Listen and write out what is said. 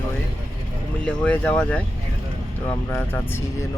হয়ে কুমিল্লা হয়ে যাওয়া যায়। তো আমরা চাচ্ছি যে।